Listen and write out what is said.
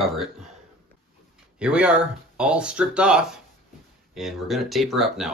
Cover it. Here we are, all stripped off, and we're gonna tape her up now.